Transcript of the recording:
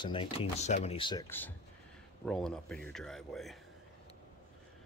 In 1976, rolling up in your driveway.